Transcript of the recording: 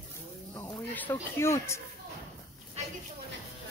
Oh, you're so cute.